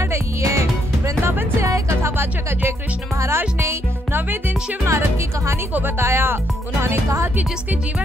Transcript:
रही है। वृंदावन से आए कथावाचक अजय कृष्ण महाराज ने 9वें दिन शिव नारद की कहानी को बताया। उन्होंने कहा कि जिसके जीवन